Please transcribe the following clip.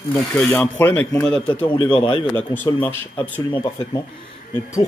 Donc il y a un problème avec mon adaptateur ou l'Everdrive, la console marche absolument parfaitement. Mais pour